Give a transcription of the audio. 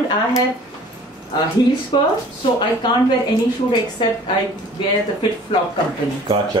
I have a heel spur, so I can't wear any shoe except I wear the FitFlop company. Gotcha.